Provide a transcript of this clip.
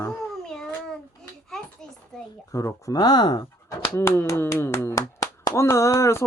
모으면 할 수 있어요. 그렇구나. 오늘.